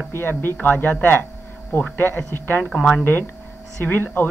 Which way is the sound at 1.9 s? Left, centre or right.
Left.